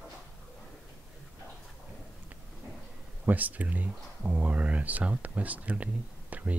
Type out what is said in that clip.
Westerly or southwesterly 3.